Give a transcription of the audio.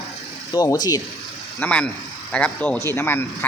ตัวหัวฉีดน้ำมันนะครับ ตัวหัวฉีดน้ำมัน